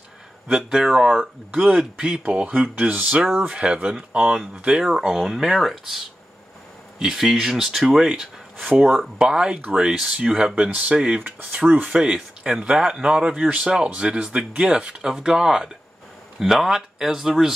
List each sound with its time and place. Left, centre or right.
0.5 s speech: centre
1.5 s speech: right
2.0 s speech: centre
2.2 s speech: right
5.0 s speech: centre
10.5 s speech: right
11.1 s speech: right
11.9 s speech: centre